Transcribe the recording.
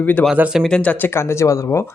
विविध बाजार समित्यांचे आजचे कांद्याचे बाजारभाव.